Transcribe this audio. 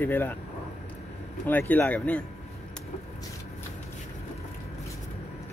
बेला मलाई के लाग्यो भने।